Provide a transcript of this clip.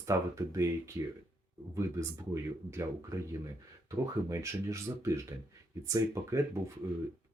Поставити деякі види зброї для України трохи менше ніж за тиждень. І цей пакет був.